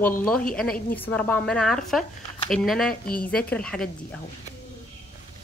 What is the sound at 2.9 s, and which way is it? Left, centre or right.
Speech, left.